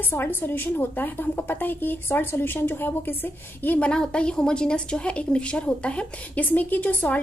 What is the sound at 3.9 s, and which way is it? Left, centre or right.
A woman's voice, centre.